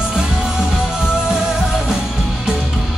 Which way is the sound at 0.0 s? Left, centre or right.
Centre.